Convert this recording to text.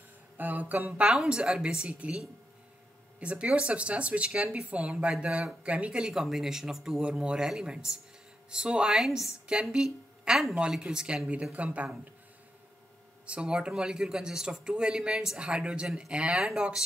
Compounds are basically is a pure substance which can be formed by the chemically combination of two or more elements. So ions can be and molecules can be the compound. So water molecule consists of two elements, hydrogen and oxygen.